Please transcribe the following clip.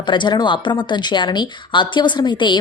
ప్రజలను అప్రమత్తం చేయాలని, అత్యవసరమైతే